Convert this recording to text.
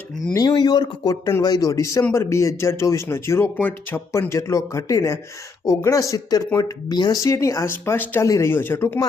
New York cotton વાયદો December 2024નો 0.56 જેટલો ઘટીને 69.82ની આસપાસ ચાલી રહ્યો છે. ટૂંકમાં.